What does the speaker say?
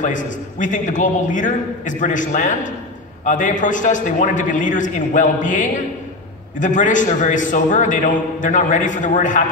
Places. We think the global leader is British Land. They approached us. They wanted to be leaders in well-being. The British, they're very sober. They're not ready for the word happy.